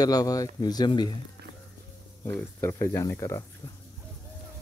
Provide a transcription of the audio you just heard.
अलावा एक म्यूज़ियम भी है, वो इस तरफ है जाने का रास्ता।